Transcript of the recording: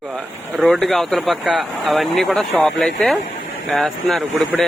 రోడ్డుకి అవతల పక్క అవన్నీ కూడా షాపులు అయితే వేస్తున్నారు ఇప్పుడిప్పుడే.